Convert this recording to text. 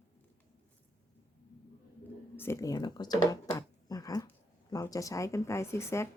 เสร็จแล้วเราก็จะมาตัดนะคะ เราจะใช้กรรไกรซิกแซก